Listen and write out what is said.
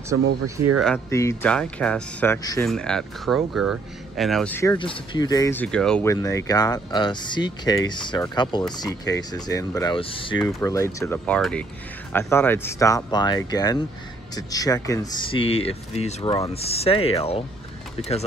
So I'm over here at the diecast section at Kroger, and I was here just a few days ago when they got a C case or a couple of C cases in, but I was super late to the party. I thought I'd stop by again to check and see if these were on sale because